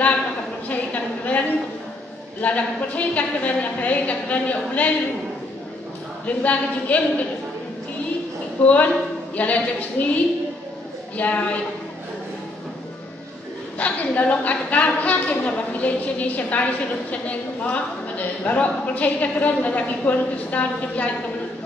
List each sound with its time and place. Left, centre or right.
0.7 s a sound: left
2.4 s a woman's voice: left
6.2 s a woman's voice: left
8.6 s a woman's voice: left
13.7 s a woman's voice: left